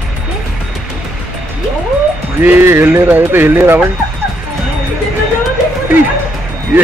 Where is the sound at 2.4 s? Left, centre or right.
Right.